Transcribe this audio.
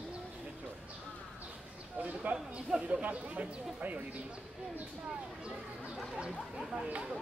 降りるか？降りるか？はい、降りる。